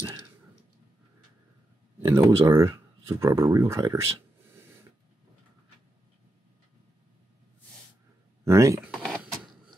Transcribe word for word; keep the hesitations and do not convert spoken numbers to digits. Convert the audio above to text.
And those are the rubber Real Riders. All right.